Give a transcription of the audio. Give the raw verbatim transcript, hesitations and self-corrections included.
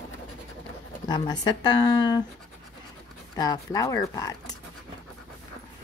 La maceta, the flower pot.